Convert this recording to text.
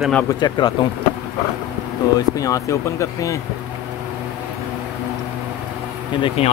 मैं आपको चेक कराता हूँ। तो इसको यहाँ से ओपन करते हैं, ये देखें।